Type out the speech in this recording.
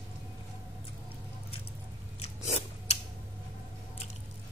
(no speech)